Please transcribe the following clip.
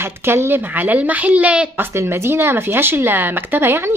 هتكلم على المحلات، أصل المدينة ما فيهاش الا مكتبه يعني.